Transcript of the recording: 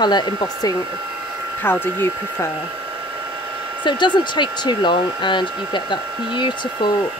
Colour embossing powder you prefer. So it doesn't take too long and you get that beautiful